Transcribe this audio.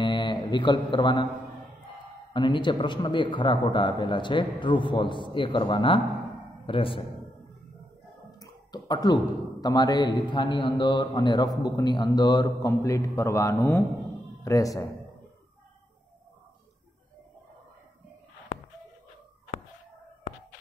વિકલ્પ કરવાના અને નીચે પ્રશ્ન 2 ખરા ખોટા આપેલા છે, ટ્રુ ફોલ્સ એ કરવાના રહેશે. તો આટલું તમારે લીથાની અંદર અને રફ બુકની અંદર કમ્પ્લીટ કરવાનું રહેશે.